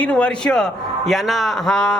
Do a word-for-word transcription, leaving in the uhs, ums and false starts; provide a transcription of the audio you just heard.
तीन वर्ष यांना हा.